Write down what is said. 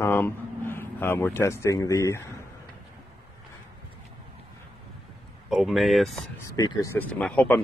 We're testing the Omeus speaker system. I hope I'm